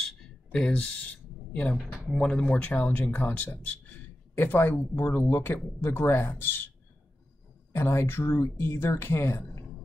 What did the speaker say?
is, one of the more challenging concepts. If I were to look at the graphs and I drew either can,